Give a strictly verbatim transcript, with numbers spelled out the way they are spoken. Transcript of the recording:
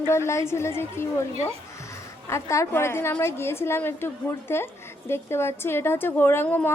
লাগছিল যে কি বলবো। আর তারপরের দিন আমরা গিয়েছিলাম একটু ঘুরতে, দেখতে পাচ্ছি এটা হচ্ছে গৌরাঙ্গ।